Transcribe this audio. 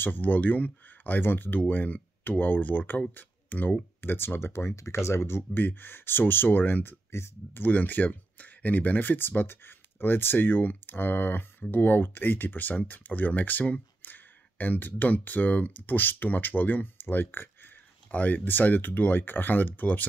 Of volume, I won't do a 2-hour workout. No, that's not the point, because I would be so sore and it wouldn't have any benefits. But let's say you go out 80% of your maximum and don't push too much volume. Like I decided to do like 100 pull-ups.